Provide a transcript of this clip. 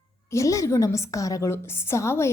ಎಲ್ಲರಿಗೂ ನಮಸ್ಕಾರಗಳು. ಸಾವಯವ.